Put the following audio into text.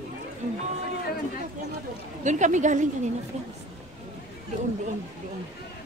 Doon kami galing kanina, friends. Doon, doon, doon.